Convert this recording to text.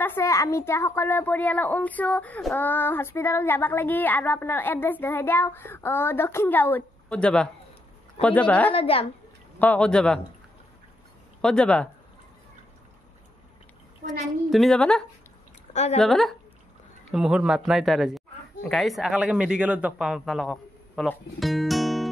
আছে। আমি এতিয়া সকলোৱে পৰিয়ালৰ ওলছো হস্পিটেলত যাবাক লাগি আৰু আপোনাৰ এড্ৰেছ দেখাই দিওঁ, দক্ষিণ গাঁৱত। ক'ত যাবা? ক'ত যাবা? মেডিকেলত যাম। ক'ত যাবা? ক'ত যাবা? তুমি যাবা না? যাবা না? মুখত মাত নাই তাৰ আজি। গাইছ, একেলগে মেডিকেলত লগ পাম আপোনালোকক, বলক।